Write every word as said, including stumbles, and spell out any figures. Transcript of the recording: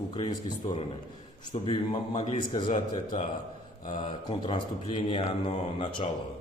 Украинской стороны, чтобы могли сказать, это контрнаступление, оно начало.